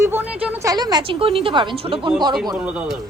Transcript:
দুই বোনের জন্য চাইলে ম্যাচিং করে নিতে পারবেন, ছোট বোন বড় বোন। দেওয়া যাবে।